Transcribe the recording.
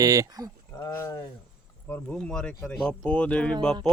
પ્રભુ મારે કરે. બાપો દેવી બાપો.